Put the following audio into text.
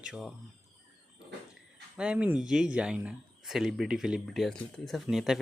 চ ভাই, আমি নিজেই যাই না সেলিব্রিটি ফেলিব্রিটি আসলে তো এসব নেতা।